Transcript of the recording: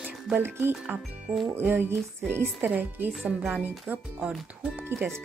बल्कि आपको ये इस तरह के सम्रानी कप और धूप की रेसिपी।